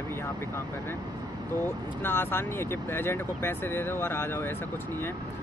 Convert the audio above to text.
अभी यहाँ पे काम कर रहे हैं। तो इतना आसान नहीं है कि एजेंट को पैसे दे दो और आ जाओ, ऐसा कुछ नहीं है।